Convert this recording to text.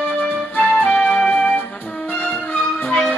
(no speech)